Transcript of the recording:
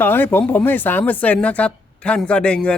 ต่อให้ผมให้3%นะครับ ท่านก็ได้เงิน